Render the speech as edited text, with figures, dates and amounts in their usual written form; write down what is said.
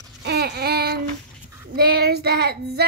And there's that.